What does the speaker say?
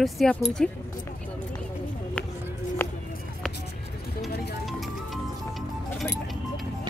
ଦୃଶ୍ୟ ହଉଛି।